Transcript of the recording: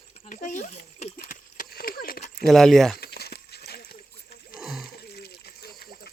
Laliya.